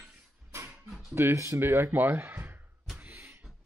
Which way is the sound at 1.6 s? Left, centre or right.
Right.